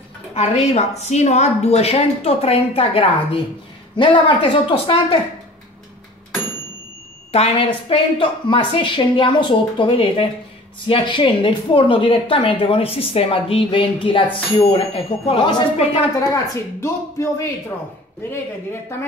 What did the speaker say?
Arriva sino a 230 gradi. Nella parte sottostante timer spento, ma se scendiamo sotto, vedete, si accende il forno direttamente con il sistema di ventilazione. Ecco qua. Cosa importante ragazzi, doppio vetro, vedete, direttamente.